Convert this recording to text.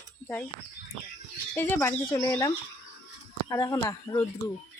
যাই, এই যে বাড়িতে চলে এলাম। আর দেখো না রোদ্রু।